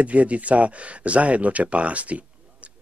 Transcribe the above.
Medvjedica zajedno će pasti.